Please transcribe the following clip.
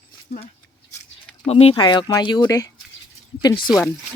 มา บ่มีไผออกมาอยู่เด้ เป็นสวน